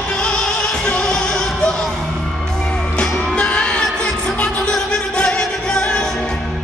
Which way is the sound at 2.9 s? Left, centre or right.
Centre.